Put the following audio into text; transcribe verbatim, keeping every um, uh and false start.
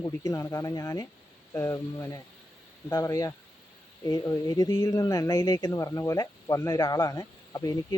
കുടിക്കുന്നതാണ്. കാരണം ഞാൻ പിന്നെ എന്താ പറയുക, എരുതിയിൽ നിന്ന് എണ്ണയിലേക്കെന്ന് പറഞ്ഞ പോലെ വന്ന ഒരാളാണ്. അപ്പോൾ എനിക്ക്.